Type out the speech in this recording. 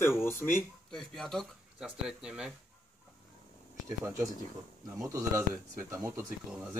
8. To je v piatok. Sa stretneme. Štefan, čo si ticho? Na motozraze sveta motocyklov na